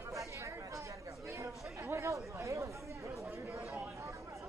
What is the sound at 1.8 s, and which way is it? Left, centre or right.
Chatter, right.